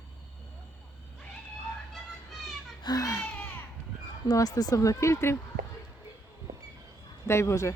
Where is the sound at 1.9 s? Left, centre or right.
Centre.